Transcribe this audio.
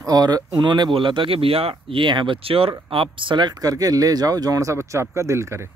और उन्होंने बोला था कि भैया ये हैं बच्चे और आप सेलेक्ट करके ले जाओ जौन सा बच्चा आपका दिल करे।